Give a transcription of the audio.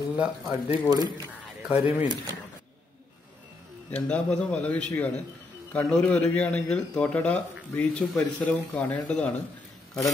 നല്ല അടിപൊളി കരിമീൻ. രണ്ടാമതും വല വീശുകയാണ്. കണ്ണൂർ വരികയാണെങ്കിൽ തോട്ടട ബീച്ചും പരിസരവും കാണേണ്ടതാണ്. കടൽ.